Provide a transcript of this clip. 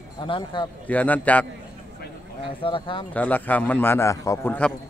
อันนั้นครับ เสียนั้นจาก สารคาม สารคามมันหมานอ่ะ ขอบคุณครับ